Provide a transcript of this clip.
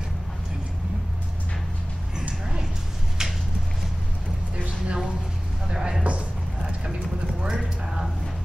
Thank you. All right. If there's no other items to come before the board,